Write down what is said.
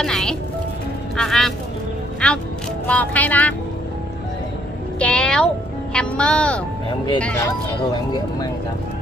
ไหน เอา 1 2 3 Kéo hammer. Mẹ không ghê sao? Mẹ thôi mẹ không ghê, không ăn sao?